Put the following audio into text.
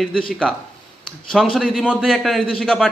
নির্দেশিকা। সংসদ ইতিমধ্যেই একটা নির্দেশিকা।